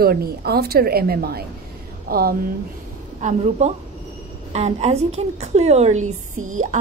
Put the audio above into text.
Journey after MMI. I'm Roopa, and as you can clearly see,